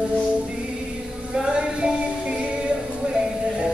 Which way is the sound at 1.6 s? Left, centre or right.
Right.